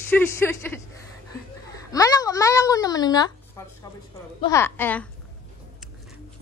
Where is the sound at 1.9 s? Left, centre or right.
Centre.